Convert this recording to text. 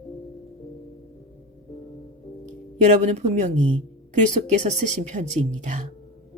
여러분은 분명히 그리스도께서 쓰신 편지입니다.